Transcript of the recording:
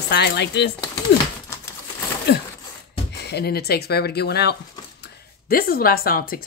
Side like this. And then it takes forever to get one out. This is what I saw on TikTok.